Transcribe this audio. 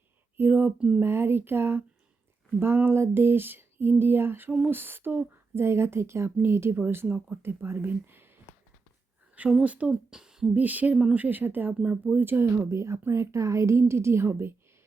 Europe, America, Bangladesh, India, সমস্ত জায়গা থেকে আপনি এটি পড়াশোনা করতে পারবেন। সমস্ত বিশ্বের মানুষের সাথে আপনার পরিচয় হবে, আপনার একটা আইডেন্টিটি হবে।